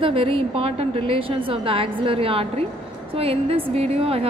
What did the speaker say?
The very important relations of the axillary artery. So in this video I have